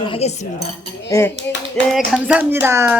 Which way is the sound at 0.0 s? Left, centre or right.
Left.